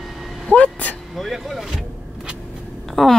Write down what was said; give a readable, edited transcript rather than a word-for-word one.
What? Oh.